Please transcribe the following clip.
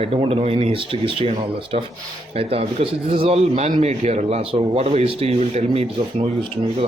I don't know any history and all the stuff, ಆಯಿತಾ? Because this is all man made here ಅಲ್ಲ. So whatever history you will tell me, it's of no use to me because.